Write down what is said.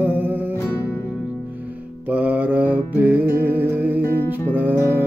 Parabéns pra.